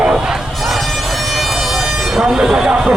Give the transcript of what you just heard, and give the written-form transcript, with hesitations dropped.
সঙ্গে সঙ্গে।